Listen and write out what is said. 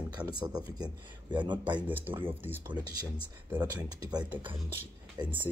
Colored South African, we are not buying the story of these politicians that are trying to divide the country and say.